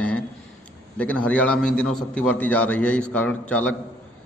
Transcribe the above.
हैं, लेकिन हरियाणा में इन दिनों सख्ती बरती जा रही है। इस कारण चालक।